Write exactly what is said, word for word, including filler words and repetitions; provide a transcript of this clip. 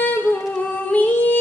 ಭೂಮಿ.